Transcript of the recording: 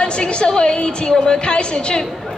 关心社会议题，我们开始去。